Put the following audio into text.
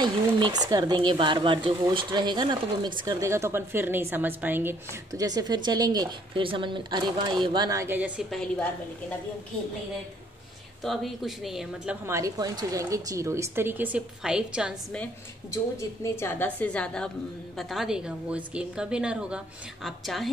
यूं मिक्स कर देंगे बार बार, जो होस्ट रहेगा ना तो वो मिक्स कर देगा तो अपन फिर नहीं समझ पाएंगे। तो जैसे फिर चलेंगे फिर समझ में, अरे वाह ये 1 आ गया जैसे पहली बार में, लेकिन अभी हम खेल नहीं रहे थे तो अभी कुछ नहीं है, मतलब हमारे पॉइंट्स हो जाएंगे 0। इस तरीके से 5 चांस में जो जितने ज़्यादा से ज़्यादा बता देगा वो इस गेम का विनर होगा। आप चाहें।